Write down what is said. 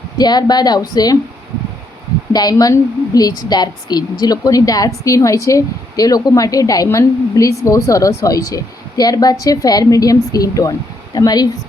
ત્યારબાદ આવશે diamond bleach dark skin. જે લોકોની ડાર્ક સ્કિન હોય છે તે લોકો માટે ડાયમંડ બ્લીચ બહુ સરસ હોય છે. ત્યારબાદ છે ફેર medium skin tone. તમારી.